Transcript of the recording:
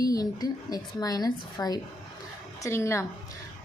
Into x minus 5, சரிங்களா?